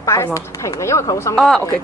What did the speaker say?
擺平嘅，因為佢好心急。啊，OK。